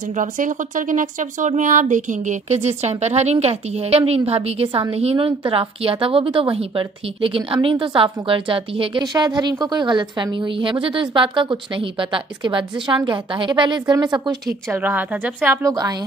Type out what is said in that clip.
Drama serial Khudsar के next episode में आप देखेंगे कि जिस टाइम पर हरीम कहती है कि अमरीन भाभी के सामने ही इन्होंने इतराफ किया था, वो भी तो वहीं पर थी, लेकिन अमरीन तो साफ मुकर जाती है कि शायद हरीम को कोई गलत फहमी हुई है, मुझे तो इस बात का कुछ नहीं पता। इसके बाद जिशान कहता है कि पहले इस घर में सब कुछ ठीक चल रहा था, जब से आप लोग आए।